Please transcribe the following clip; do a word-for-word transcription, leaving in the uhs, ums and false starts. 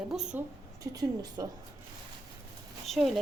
Bu su tütünlü su. Şöyle.